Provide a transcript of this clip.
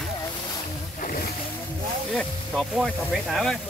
Chọp quá, chọp mấy táo ấy.